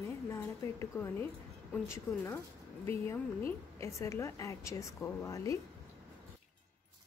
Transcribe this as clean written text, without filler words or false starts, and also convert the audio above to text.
నానబెట్టుకొని ఉంచుకున్న బియ్యంని ఎసర్లో యాడ్ చేసుకోవాలి.